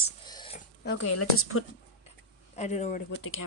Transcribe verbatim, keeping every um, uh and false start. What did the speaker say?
Okay, let's just put... I don't know where to put the camera.